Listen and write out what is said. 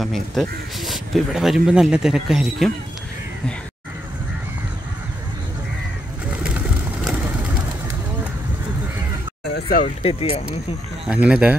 സമയത്ത്. അപ്പോൾ ഇവിടെ വരുമ്പോൾ നല്ല തിരക്കായിരിക്കും. അങ്ങനെ ഇതാ.